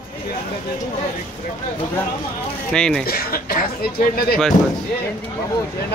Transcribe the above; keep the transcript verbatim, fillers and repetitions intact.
नहीं नहीं, बस बस।